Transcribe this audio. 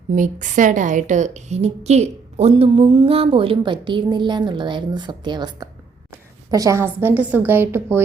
മിക്സഡായിട്ട് എനിക്ക് ഒന്ന് മുങ്ങാൻ പോലും പറ്റിയിരുന്നില്ല എന്നുള്ളതായിരുന്നു സത്യാവസ്ഥ. പക്ഷേ ഹസ്ബൻഡ് സുഖമായിട്ട് പോയി.